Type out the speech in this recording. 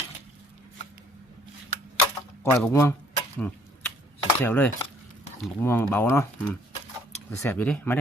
ก้อยบักม่วง แซ่บๆเลย บักม่วงเบาเนาะ แซ่บอยู่เด้ มาเด้อ